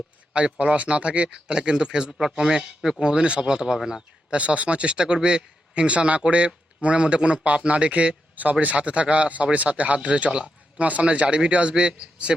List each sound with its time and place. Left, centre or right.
0.6 s a man's voice: right
4.4 s speech: right